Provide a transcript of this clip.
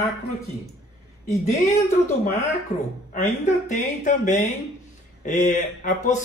Macro aqui. E dentro do macro ainda tem também a possibilidade.